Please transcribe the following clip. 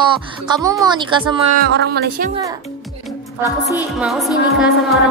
Kamu mau nikah sama orang Malaysia nggak? Kalau aku sih mau sih nikah sama orang.